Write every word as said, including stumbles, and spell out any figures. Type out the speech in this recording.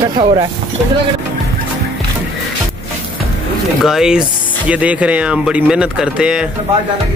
इकट्ठा हो रहा है। गाइस ये देख रहे हैं, हम बड़ी मेहनत करते हैं।